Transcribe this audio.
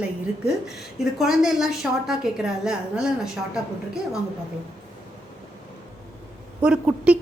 இருக்குது. இது குழந்தையெல்லாம் ஷார்ட்டாக கேட்குறாள், அதனால நான் ஷார்ட்டாக போட்டிருக்கேன். வாங்க பார்க்கலாம். ஒரு குட்டி.